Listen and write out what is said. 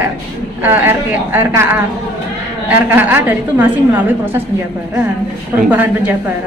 RKA, dan itu masih melalui proses penjabaran, perubahan penjabaran.